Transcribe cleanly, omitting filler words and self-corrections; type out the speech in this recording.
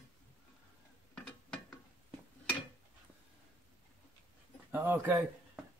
Okay.